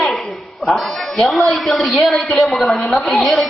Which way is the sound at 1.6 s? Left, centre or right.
Centre.